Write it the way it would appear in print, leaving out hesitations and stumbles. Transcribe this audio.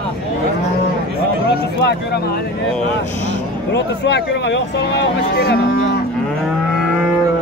Birorta suv ko'raman haligi. Xo'sh. Birorta suv ko'raman, yo'q solaman, yo'q kelaman.